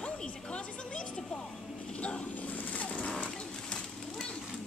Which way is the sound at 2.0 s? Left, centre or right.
Left.